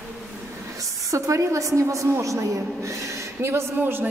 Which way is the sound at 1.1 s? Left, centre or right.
Right.